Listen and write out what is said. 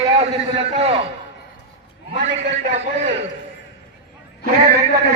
ఆశీస్సులతో Manikanta bull K Venkata.